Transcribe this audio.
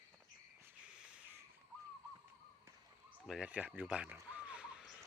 บรรยากาศอยู่บ้านครับ